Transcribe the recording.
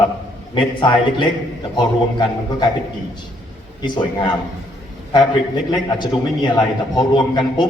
เม็ดทรายเล็กๆ แต่พอรวมกันมันก็กลายเป็น beach ที่สวยงาม Fabric เล็ก ๆ อาจจะดูไม่มีอะไร แต่พอรวมกันปุ๊บ